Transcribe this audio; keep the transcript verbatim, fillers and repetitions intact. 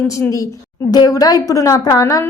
దేవుడా, ఇప్పుడు నా ప్రాణాలను.